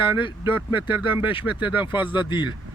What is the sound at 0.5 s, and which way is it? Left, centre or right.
Speech, centre.